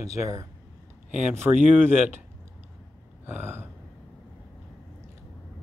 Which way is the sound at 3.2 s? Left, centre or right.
Right.